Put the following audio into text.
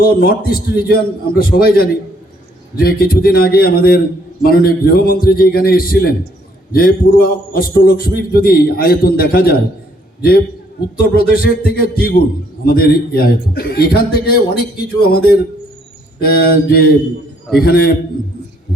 North east region আমরা সবাই জানি যে কিছুদিন আগে আমাদের মাননীয় গৃহমন্ত্রী যে এখানে এসেছিলেন, যে পূর্ব অষ্টলক্ষ্মীর যদি আয়তন দেখা যায়, যে উত্তরপ্রদেশের থেকে দ্বিগুণ আমাদের এই আয়তন। এখান থেকে অনেক কিছু আমাদের যে এখানে।